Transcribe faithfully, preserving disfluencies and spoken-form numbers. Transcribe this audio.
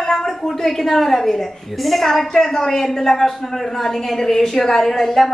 എല്ലാം കൂടി കൂട്ടി വെക്കുന്നതാണ് ഒരു അവിയല്. ഇതിന്റെ കറക്റ്റ് എന്താ പറയുക, എന്തെല്ലാം കഷ്ണങ്ങൾ ഇടണം, അല്ലെങ്കിൽ അതിന്റെ റേഷ്യോ കാര്യങ്ങളെല്ലാം.